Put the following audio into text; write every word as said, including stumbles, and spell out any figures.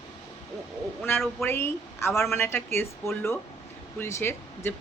ওনার ওপরেই আবার মানে একটা কেস পড়লো পুলিশের, যে।